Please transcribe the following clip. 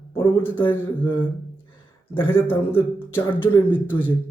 পরবর্তী তাই দেখা যায় তার মধ্যে চারজনের মৃত্যু হয়েছে।